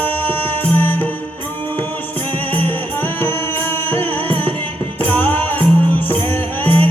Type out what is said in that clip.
Krishna Hare Ram Krishna.